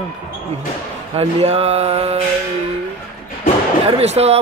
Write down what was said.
Þannig að erfið staða.